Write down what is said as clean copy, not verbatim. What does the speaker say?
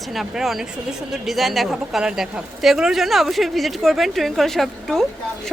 আপনারা অনেক সুন্দর সুন্দর ডিজাইন দেখাবো, কালার দেখাবো। তো এগুলোর জন্য অবশ্যই ভিজিট করবেন টুইঙ্কল শপ 2।